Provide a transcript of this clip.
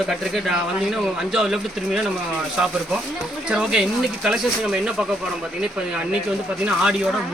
கட்டிருக்கு. வந்தீங்கன்னா அஞ்சாவது லெஃப்ட் திரும்பினா நம்ம ஷாப் இருக்கும். சரி, ஓகே. இன்னைக்கு கலெக்ஷன்ஸ் நம்ம என்ன பார்க்க போகிறோம் பார்த்தீங்கன்னா, இப்போ அன்னைக்கு வந்து பார்த்தீங்கன்னா ஆடியோட.